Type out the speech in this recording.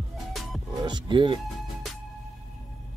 Let's get it.